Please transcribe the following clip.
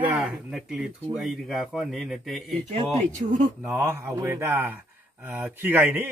နကျ့ၤထူအအံၤတဂၤခီန့ၣ် နတဲအဲၣ်ဆီ အဝဲဒၣ် ခံဂၤအံၤန့